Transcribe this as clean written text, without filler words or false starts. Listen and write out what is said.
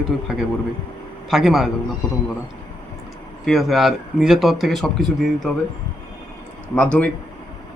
তুমি ফাঁকে পড়বে, ফাঁকি মারা যাবে না প্রথম কথা, ঠিক আছে। আর নিজের তরফ থেকে সব কিছু দিয়ে দিতে হবে। মাধ্যমিক।